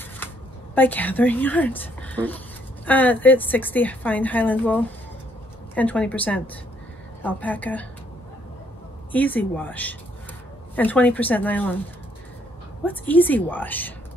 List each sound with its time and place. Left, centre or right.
0.7 s a woman's voice: centre
9.1 s a woman's voice: centre
12.8 s a woman's voice: centre